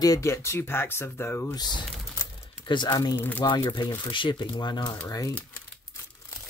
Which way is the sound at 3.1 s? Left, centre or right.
Left.